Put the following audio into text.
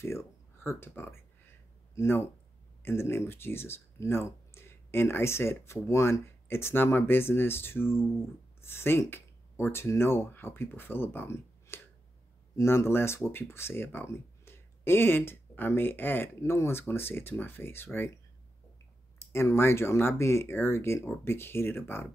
Feel hurt about it. No, in the name of Jesus, no. And I said, for one, it's not my business to think or to know how people feel about me. Nonetheless, what people say about me. And I may add, no one's going to say it to my face, right? And mind you, I'm not being arrogant or big-headed about it.